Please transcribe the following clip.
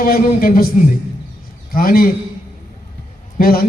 వైభవం కనిపిస్తుంది. కానీ వీళ్ళందరూ.